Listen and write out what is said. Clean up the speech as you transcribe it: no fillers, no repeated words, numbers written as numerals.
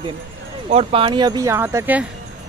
दिन। और पानी अभी यहाँ तक है।